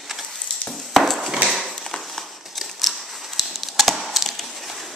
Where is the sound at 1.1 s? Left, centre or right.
Centre.